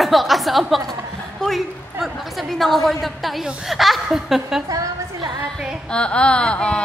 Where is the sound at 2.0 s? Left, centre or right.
Centre.